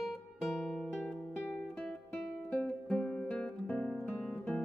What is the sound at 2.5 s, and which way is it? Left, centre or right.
Music, left.